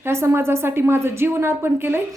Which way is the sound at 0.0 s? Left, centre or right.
Right.